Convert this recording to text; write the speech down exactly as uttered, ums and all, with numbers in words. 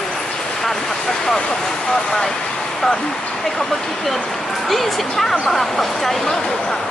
ทานผัดฟักทองของหมูทอดไป ตอนให้เขามาคิดเงิน ยี่สิบห้า บาทตกใจมากเลยค่ะ